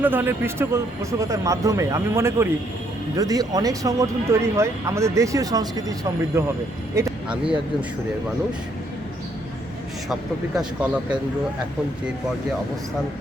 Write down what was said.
ধরনের পৃষ্ঠপোষকতার মাধ্যমে আমি মনে করি যদি অনেক সংগঠন তৈরি হয়, আমাদের দেশীয় সংস্কৃতি সমৃদ্ধ হবে। এটা আমি একজন সুরের মানুষ। স্বপ্নবিকাশ কলাকেন্দ্র এখন যে পর্যায়ে অবস্থান।